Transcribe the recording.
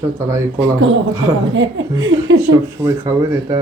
তারা এই কলা ভর্তা সবসময় খাবেন। এটা।